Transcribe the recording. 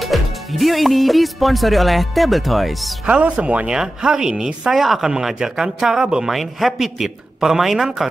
Video ini disponsori oleh Table Toys. Halo semuanya, hari ini saya akan mengajarkan cara bermain Happy Teeth, permainan kartu.